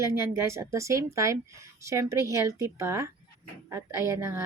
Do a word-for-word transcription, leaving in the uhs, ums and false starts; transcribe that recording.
Lang yan guys. At the same time, syempre healthy pa. At ayan na nga.